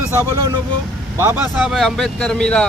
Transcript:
సభలో నువ్వు బాబాసాహెబ్ అంబేద్కర్ మీద.